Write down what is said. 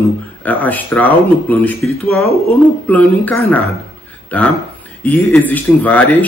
Astral, no plano espiritual ou no plano encarnado, tá? E existem